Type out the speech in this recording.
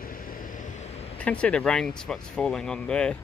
Can see the rain spots falling on there.